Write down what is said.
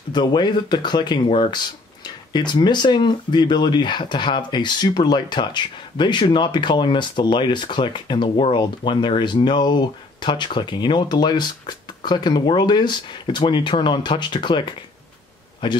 The way that the clicking works, it's missing the ability to have a super light touch. They should not be calling this the lightest click in the world when there is no touch clicking. You know what the lightest click in the world is? It's when you turn on touch to click. I just